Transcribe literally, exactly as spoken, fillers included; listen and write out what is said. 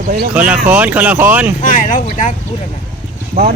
คนละคนคนละคน อ้ายเราบ่จักพูดอะไร บ่.